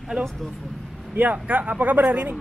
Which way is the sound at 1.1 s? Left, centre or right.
Right.